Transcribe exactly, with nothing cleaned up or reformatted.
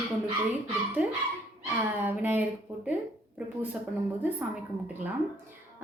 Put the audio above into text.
கொண்டு போய் கொடுத்து விநாயகருக்கு போட்டு அப்புறம் பூசை பண்ணும்போது சாமி கும்பிட்டுக்கலாம்.